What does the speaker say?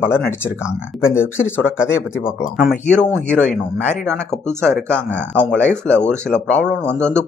பலர் நடிச்சிருக்காங்க. இப்போ இந்த வெப்சீரிஸோட கதையை பத்தி பார்க்கலாம். நம்ம ஹீரோவும் ஹீரோயினும் மேரிடான கப்புள்ஸா இருக்காங்க. அவங்க லைஃப்ல ஒரு சில ப்ராப்ளம் வந்து வந்து.